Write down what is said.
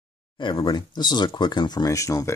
Hey everybody, this is a quick informational video.